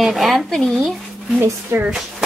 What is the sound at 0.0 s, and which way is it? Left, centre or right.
Speech, centre.